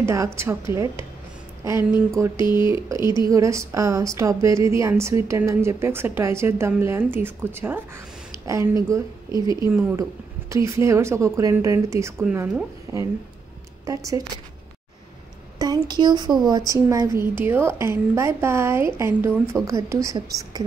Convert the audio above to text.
Dark chocolate and ఇంకోటి ఇది కూడా స్ట్రాబెర్రీది అన్స్వీటెండ్ అని చెప్పి ఒకసారి ట్రై చేద్దాంలే అని తీసుకొచ్చా. అండ్ ఇగో ఇవి ఈ మూడు 3 ఫ్లేవర్స్ ఒక్కొక్క రెండు రెండు తీసుకున్నాను. And that's it. Thank you for watching my video and bye bye, and don't forget to subscribe.